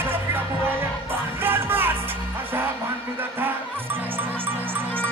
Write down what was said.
Gunman! A sharp man with a tan.